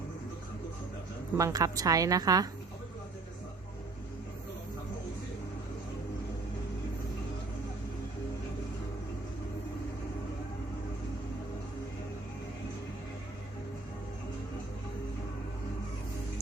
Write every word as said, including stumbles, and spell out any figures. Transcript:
บังคับใช้นะคะ